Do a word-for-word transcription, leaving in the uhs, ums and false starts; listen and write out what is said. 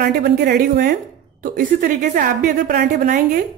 परांठे बनके रेडी हुए हैं। तो इसी तरीके से आप भी अगर परांठे बनाएंगे।